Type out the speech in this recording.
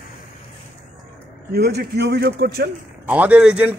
কি হয়েছে, কি অভিযোগ করছেন? আমাদের এজেন্ট।